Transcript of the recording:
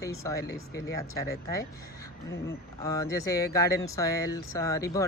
ही soil इसके लिए अच्छा रहता है। जैसे garden soil, river.